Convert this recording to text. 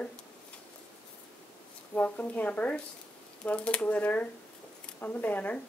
Welcome campers. Love the glitter on the banner.